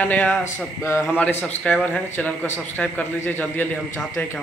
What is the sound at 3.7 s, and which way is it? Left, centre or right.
Speech, centre.